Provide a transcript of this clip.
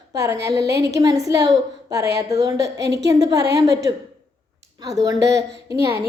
പറഞ്ഞാലല്ലേ എനിക്ക് മനസ്സിലാവൂ. പറയാത്തത് കൊണ്ട് എനിക്കെന്ത് പറയാൻ പറ്റും? അതുകൊണ്ട് ഇനി അനി.